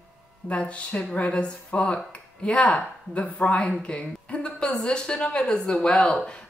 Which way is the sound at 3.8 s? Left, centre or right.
Left.